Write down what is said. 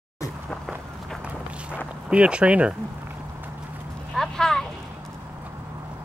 Be a trainer. Up high.